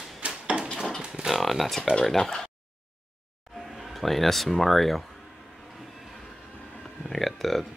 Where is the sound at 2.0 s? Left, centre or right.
Centre.